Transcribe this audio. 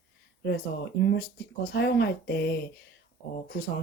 그래서 인물 스티커 사용할 때 구성.